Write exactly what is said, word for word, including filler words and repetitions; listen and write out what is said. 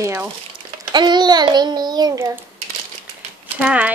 เดียว อันนี้เหลือในนี้อย่างเดียว ใช่